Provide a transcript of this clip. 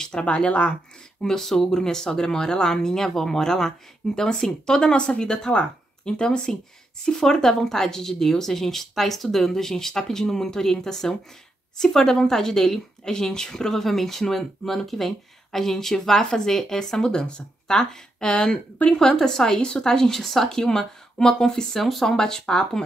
Trabalha lá, o meu sogro, minha sogra mora lá, minha avó mora lá. Então, assim, toda a nossa vida tá lá. Então, assim, se for da vontade de Deus, a gente tá estudando, a gente tá pedindo muita orientação. Se for da vontade dele, a gente provavelmente no ano que vem, a gente vai fazer essa mudança, tá? Por enquanto é só isso, tá, gente? É só aqui uma confissão, só um bate-papo.